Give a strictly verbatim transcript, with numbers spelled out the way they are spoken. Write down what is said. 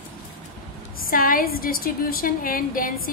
Size, distribution and density.